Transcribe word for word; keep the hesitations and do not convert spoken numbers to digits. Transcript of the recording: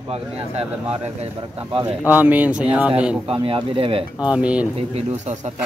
पाक मियां साहब दे मार के बरकतां पावे। आमीन सही आमीन। को कामयाबी देवे। आमीन। पी पी दो सौ सत्तर।